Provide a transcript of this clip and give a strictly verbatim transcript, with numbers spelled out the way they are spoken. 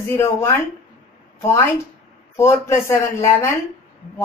Zero one point four plus seven eleven.